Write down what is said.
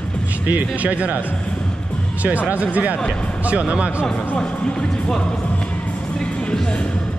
4. Еще один раз. Все, и сразу к девятке. Все, на максимум. Не уходи, вот.